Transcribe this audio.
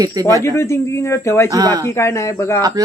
Positive thinking ठेवायची, बाकी काय नाही बघा. आपल्याला.